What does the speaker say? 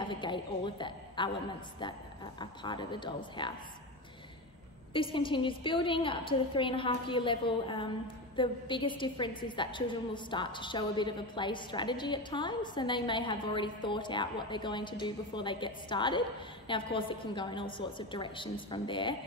Navigate all of the elements that are part of a doll's house. This continues building up to the 3.5 year level. The biggest difference is that children will start to show a bit of a play strategy at times, and they may have already thought out what they're going to do before they get started. Now, of course, it can go in all sorts of directions from there.